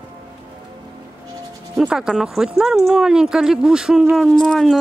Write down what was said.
Ну как она ходит? Нормальненько, лягушу нормально.